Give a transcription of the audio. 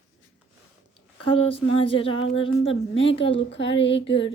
Kalos maceralarında Mega Lucario'yu.